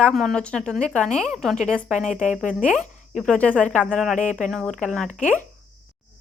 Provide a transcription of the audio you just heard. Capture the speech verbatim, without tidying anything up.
మొన్న వచ్చినట్టుంది, కానీ ట్వంటీ డేస్ పైన అయితే అయిపోయింది. ఇప్పుడు వచ్చేసరికి అందరం రెడీ అయిపోయినాం ఊరికి వెళ్ళినాటికి.